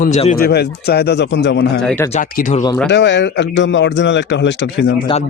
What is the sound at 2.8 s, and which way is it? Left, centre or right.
Speech, left.